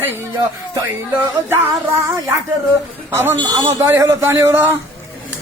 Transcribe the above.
তৈল যারা। আমার বাড়ি হলো তানিওড়া।